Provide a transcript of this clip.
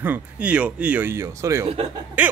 いいよいいよいいよ、それよ。え。